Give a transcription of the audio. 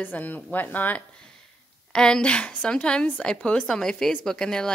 And whatnot. And sometimes I post on my Facebook and they're like,